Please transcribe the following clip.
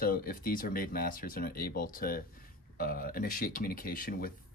So if these are made masters and are able to initiate communication with